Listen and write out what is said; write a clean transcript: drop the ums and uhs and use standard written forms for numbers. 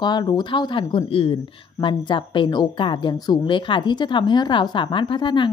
ก็รู้เท่าทันคนอื่น มันจะเป็นโอกาสอย่างสูงเลยค่ะ ที่จะทำให้เราสามารถพัฒนา